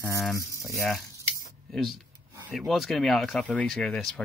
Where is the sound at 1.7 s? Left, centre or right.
Centre.